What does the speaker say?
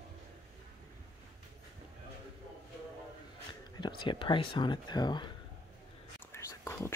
I don't see a price on it though. There's a cool